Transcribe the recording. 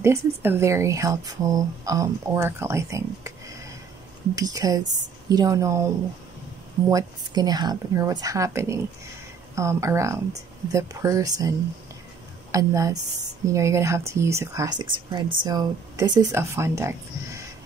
This is a very helpful oracle, I think, because you don't know what's gonna happen or what's happening around the person unless, you know, you're gonna have to use a classic spread. So this is a fun deck.